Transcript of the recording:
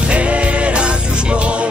Teraz już.